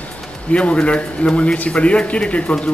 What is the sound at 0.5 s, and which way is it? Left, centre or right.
Speech, left.